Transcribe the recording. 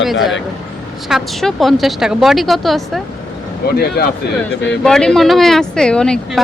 যাবে। 750 টাকা। বডি কত আছে? বডি এটা আছে, বডি মনে হয় আছে অনেক।